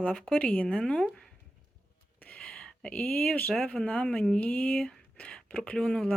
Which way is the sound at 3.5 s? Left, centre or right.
Centre.